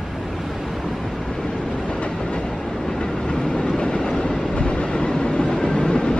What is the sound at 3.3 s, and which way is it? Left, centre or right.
Train, left.